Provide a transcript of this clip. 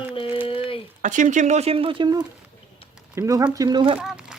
เลย อ่ะชิมชิมดูชิมดูชิมดู ชิมดูครับชิมดูครับ